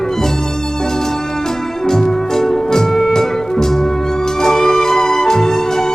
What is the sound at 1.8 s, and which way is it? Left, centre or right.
Music, centre.